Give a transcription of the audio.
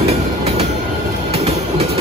(no speech)